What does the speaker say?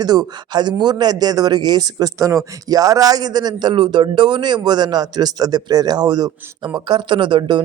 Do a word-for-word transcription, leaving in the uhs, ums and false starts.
ಇದು ಹದಿಮೂರನೇ ಅಧ್ಯಾಯದವರೆಗೆ ಯೇಸು ಕ್ರಿಸ್ತನು ಯಾರಾಗಿದ್ದಾನೆಂತಲೂ ದೊಡ್ಡವನು ಎಂಬುದನ್ನು ತಿಳಿಸ್ತದೆ ಪ್ರಿಯರೇ. ಹೌದು, ನಮ್ಮ ಕರ್ತನು ದೊಡ್ಡವನು.